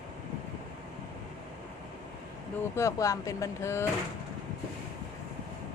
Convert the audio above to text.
ดูเพื่อความเป็นบันเทิง